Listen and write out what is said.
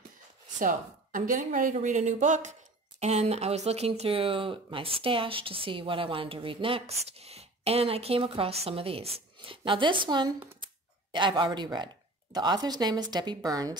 So I'm getting ready to read a new book, and I was looking through my stash to see what I wanted to read next, and I came across some of these. Now this one I've already read. The author's name is Debbie Burns.